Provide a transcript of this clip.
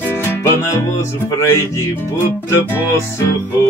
По навозу пройди, будто по сухому.